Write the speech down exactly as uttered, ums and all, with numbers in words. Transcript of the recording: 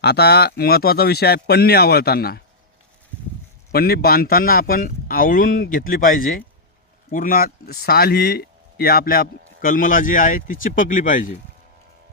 आता महत्त्वाचा विषय आहे पन्नी आवळताना. पन्नी बांधताना आपण आवळून घेतली पाहिजे. पूर्ण साल ही या आपल्या कलमला जी आहे ती चिपकली पाहिजे.